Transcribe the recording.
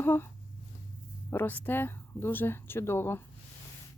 Росте дуже чудово.